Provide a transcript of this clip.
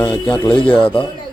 ક્યાંક લઈ ગયા હતા.